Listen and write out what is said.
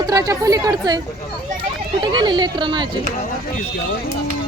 समुद्राच्या पलीकडचं आहे. कुठे गेले लेकरं माझे?